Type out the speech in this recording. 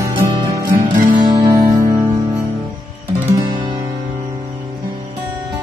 (no speech)